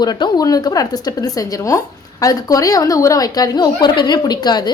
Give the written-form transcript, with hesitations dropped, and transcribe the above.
ஊறட்டும். ஊறினதுக்கப்புறம் அடுத்த ஸ்டெப் வந்து செஞ்சிருவோம். அதுக்கு குறைய வந்து ஊற வைக்காதீங்க, உப்பு உரப்பு எதுவுமே பிடிக்காது.